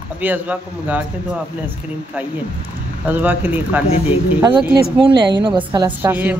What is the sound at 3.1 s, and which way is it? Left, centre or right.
Speech, centre.